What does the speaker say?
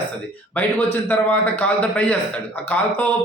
బయటకు వచ్చిన తర్వాత కాలుతో ట్రై చేస్తాడు. ఆ కాలుతో.